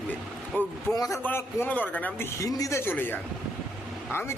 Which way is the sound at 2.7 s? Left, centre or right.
Left.